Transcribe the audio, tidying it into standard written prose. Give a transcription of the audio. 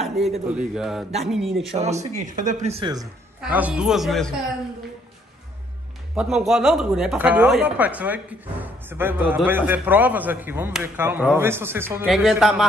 Negas, Tô ligado. Das meninas que chamam. Então é o seguinte, cadê a princesa? As duas mesmo. Pode tomar um gole não, Toguro? É pra fazer Calma, pai, você vai fazer provas aqui. Vamos ver, calma. Vamos ver se vocês são Quem aguentar mais.